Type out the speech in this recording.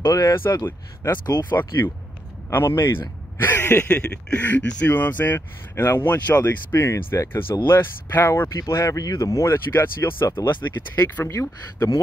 Butt ass ugly. That's cool. Fuck you. I'm amazing. You see what I'm saying? And I want y'all to experience that, because the less power people have over you, the more that you got to yourself. The less they could take from you, the more.